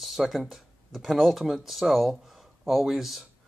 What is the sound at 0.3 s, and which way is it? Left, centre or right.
Speech, centre.